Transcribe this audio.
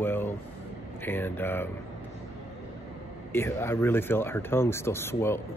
Well, and I really feel her tongue still swelled.